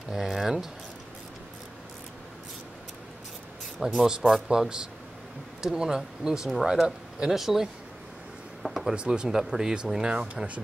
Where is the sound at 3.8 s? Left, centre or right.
Centre.